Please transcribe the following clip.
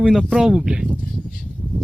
І направо, блядь.